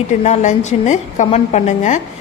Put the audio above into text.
என்ன லஞ்சுன்னு கமெண்ட் பண்ணுங்கள்.